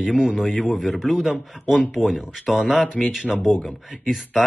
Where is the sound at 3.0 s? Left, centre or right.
Left.